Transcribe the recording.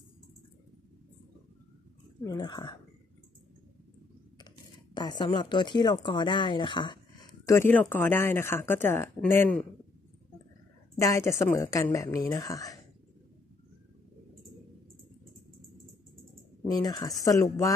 นี่นะคะ แต่สำหรับตัวที่เรากอได้นะคะ ตัวที่เรากอได้นะคะก็จะแน่น ได้จะเสมอกันแบบนี้นะคะ นี่นะคะสรุปว่า